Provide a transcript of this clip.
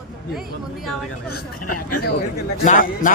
ఉంది కాబట్టి కొంచెం. నా.